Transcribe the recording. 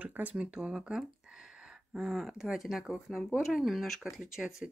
Косметолога. Два одинаковых набора, немножко отличается.